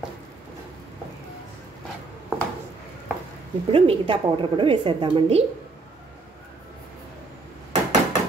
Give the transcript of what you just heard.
ఇప్పుడు మిగతా పౌడర్ కూడా వేసేద్దామండి.